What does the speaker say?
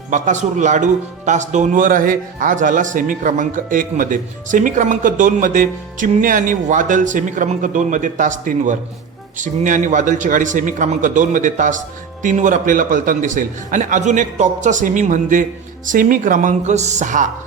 बकासूर लाडू तास 2वर आहे. हा झाला सेमी क्रमांक 1मध्ये. सेमी क्रमांक 2मध्ये चिमणे आणि वादल सेमी क्रमांक 2मध्ये तास 3वर. चिमणे आणि वादलची गाडी सेमी क्रमांक 2मध्ये तास 3वर आपल्याला पलताना दिसेल. आणि अजून एक टॉपचा सेमी म्हणजे सेमी क्रमांक 6.